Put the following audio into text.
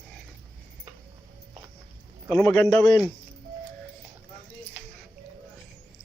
Ano maganda, Wen?